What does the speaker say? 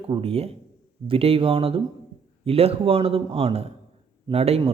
கூடிய விரைவானதும் இலகுவானதும் ஆன நடைமுறை.